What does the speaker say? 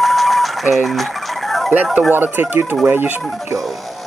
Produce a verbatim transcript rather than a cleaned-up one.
And let the water take you to where you should go.